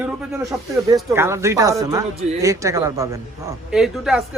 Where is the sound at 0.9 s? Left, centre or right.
Centre.